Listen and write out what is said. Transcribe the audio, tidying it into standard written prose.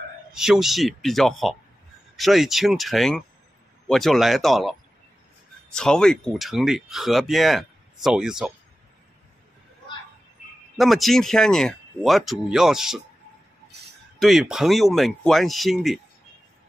休息比较好，所以清晨我就来到了曹魏古城的河边走一走。那么今天呢，我主要是对朋友们关心的。